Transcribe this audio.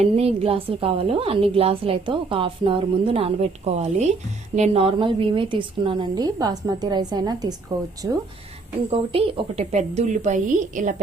ఎన్ని గ్లాసులు కావాలో అన్ని గ్లాసులు అయితే ఒక half an hour ముందు నానబెట్టుకోవాలి. నేను నార్మల్ బియ్యమే తీసుకున్నానండి, బాస్మతి రైస్ అయినా తీసుకోవచ్చు. ఇంకొకటి ఒకటి పెద్ద ఉల్లిపాయ ఇలా.